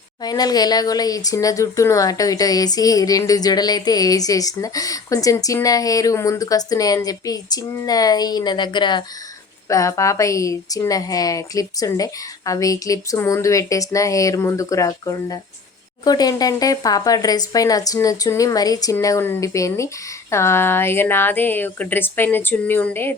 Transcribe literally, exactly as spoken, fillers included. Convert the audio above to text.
ఫైనల్గా ఎలాగోలా ఈ చిన్న జుట్టును అటో ఇటో వేసి రెండు జడలైతే వేసేసిన. కొంచెం చిన్న హెయిర్ ముందుకు వస్తున్నాయని చెప్పి చిన్న ఈ నా దగ్గర పాప ఈ చిన్న హే క్లిప్స్ ఉండే, అవి క్లిప్స్ ముందు పెట్టేసిన హెయిర్ ముందుకు రాకుండా. ఇంకోటి ఏంటంటే పాప డ్రెస్ పైన చిన్న చున్నీ మరీ చిన్నగా ఉండిపోయింది. ఇక నాదే ఒక డ్రెస్ పైన చున్నీ ఉండే.